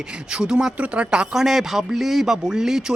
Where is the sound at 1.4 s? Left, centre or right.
Centre.